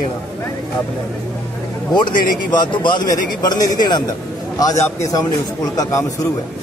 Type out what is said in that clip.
आपने वोट देने की बात तो बाद में रहेगी, बढ़ने नहीं देना अंदर। आज आपके सामने उस पुल का काम शुरू है।